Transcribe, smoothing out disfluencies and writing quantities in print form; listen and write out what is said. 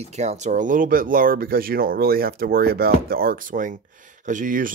Counts are a little bit lower because you don't really have to worry about the arc swing because you usually